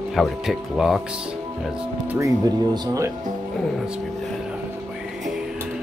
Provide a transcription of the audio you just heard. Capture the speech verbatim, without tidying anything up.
How to pick locks. Has three videos on it. Let's move that out of the way.